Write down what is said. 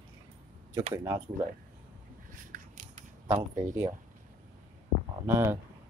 就可以拿出来当肥料。好，那。